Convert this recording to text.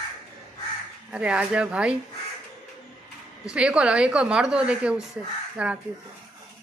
अरे आ जा भाई, इसमें एक और मार दो लेके उससे दराती से।